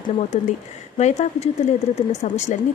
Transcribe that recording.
కారణమవుతుంది. వైవాహిక జీవితంలో ఎదురవుతున్న సమస్యలన్నీ